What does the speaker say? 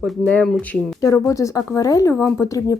Одне мучіння. Для роботи з аквареллю вам потрібні.